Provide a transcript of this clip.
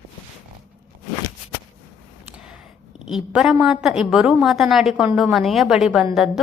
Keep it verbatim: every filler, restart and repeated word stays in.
ಇಬ್ಬರ ಮಾತ ಇಬ್ಬರೂ ಮಾತನಾಡಿಕೊಂಡು ಮನೆಯ ಬಳಿ ಬಂದದ್ದು.